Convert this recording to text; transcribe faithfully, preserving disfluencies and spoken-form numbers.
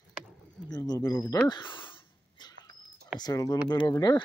Get a little bit over there. I said a little bit over there.